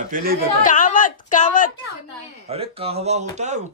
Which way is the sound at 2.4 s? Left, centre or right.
Right.